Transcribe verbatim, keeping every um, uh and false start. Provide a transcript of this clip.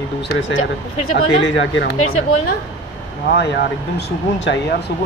दूसरे शहर फिर से बोलना। अकेले जाके रहूंगा। फिर से बोलना। हाँ यार, एकदम सुकून चाहिए यार, सुकून।